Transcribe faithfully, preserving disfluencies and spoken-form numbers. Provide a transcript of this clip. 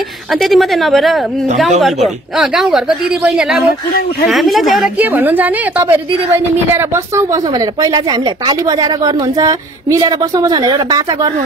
अनि त्यति मात्रै नभएर गाउँघरको गाउँघरको दिदी बहिनीहरूलाई अब हामीलाई चाहिँ एउटा के भन्नुहुन्छ भने तपाईँहरू दिदी बहिनी मिलेर बस्छौँ बस्छौँ भनेर पहिला चाहिँ हामीलाई ताली बजाएर गर्नुहुन्छ, मिलेर बस्छौँ बस्छौँ भनेर एउटा बाचा गर्नु।